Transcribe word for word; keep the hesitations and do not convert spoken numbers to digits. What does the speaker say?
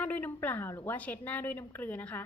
ด้วยน้ำเปล่าหรือว่าเช็ดหน้าด้วยน้ำเกลือนะคะ